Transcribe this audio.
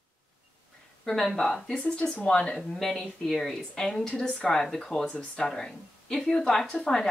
Remember, this is just one of many theories aiming to describe the cause of stuttering. If you would like to find